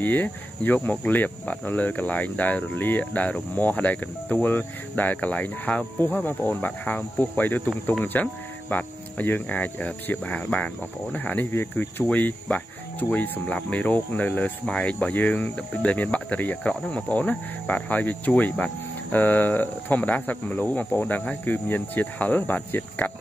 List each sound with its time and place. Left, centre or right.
0.0 s speech: left